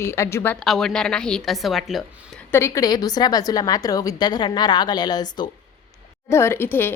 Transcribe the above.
अजिबात आवडणार नाहीत असं वाटलं. तर इकडे दुसऱ्या बाजूला मात्र विद्याधरांना राग आलेला असतो. विद्याधर इथे.